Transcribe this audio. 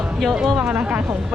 เยอะเวอร์วังอลังการของ